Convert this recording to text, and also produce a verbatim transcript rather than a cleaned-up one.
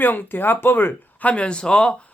대화법을 하면서.